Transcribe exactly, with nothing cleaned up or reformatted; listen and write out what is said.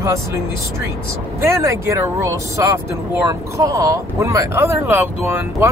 Hustling these streets. Then I get a real soft and warm call when my other loved one wants